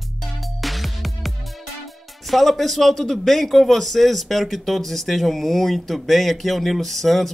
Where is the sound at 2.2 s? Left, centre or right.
Centre.